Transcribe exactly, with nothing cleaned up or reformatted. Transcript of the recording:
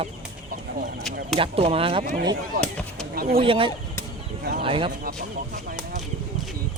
ยัดตัวมาครับตรงนี้ อุ้ยยังไง ไปครับ